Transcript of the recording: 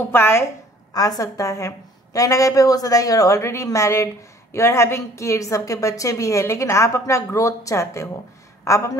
उपाय आ सकता है। कहीं ना कहीं पे हो सकता है you are already married, you are having kids, आपके बच्चे भी है, लेकिन आप अपना ग्रोथ चाहते हो, आप अपना।